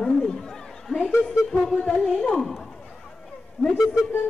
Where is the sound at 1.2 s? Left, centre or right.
Centre.